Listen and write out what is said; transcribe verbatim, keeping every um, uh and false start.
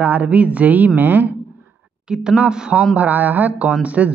R B J E में कितना form भराया है, कौन से।